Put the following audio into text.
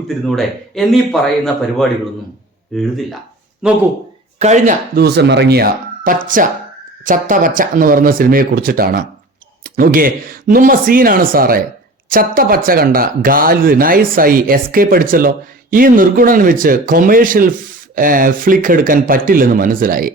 തിരുന്നൂടെ എന്നീ പറയുന്ന പരിപാടികളൊന്നും എഴുതില്ല. നോക്കൂ, കഴിഞ്ഞ ദിവസം ഇറങ്ങിയ പച്ച ചത്ത പച്ച എന്ന് പറയുന്ന സിനിമയെ കുറിച്ചിട്ടാണ്. നോക്കിയേ, നമ്മ സീനാണ് സാറേ. ചത്ത പച്ച കണ്ട ഖാലിദ് നൈസായി എസ്കേപ്പ് അടിച്ചല്ലോ. ഈ നിർഗുണൻ വെച്ച് കൊമേഴ്ഷ്യൽ ഫ്ലിക്ക് എടുക്കാൻ പറ്റില്ലെന്ന് മനസ്സിലായി.